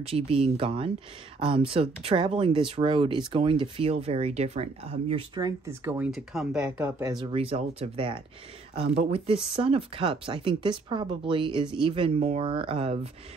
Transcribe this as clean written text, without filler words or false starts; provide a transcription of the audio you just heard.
Being gone. So traveling this road is going to feel very different. Your strength is going to come back up as a result of that. But with this Son of Cups, I think this probably is even more of